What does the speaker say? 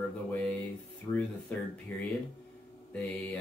Of the way through the third period, they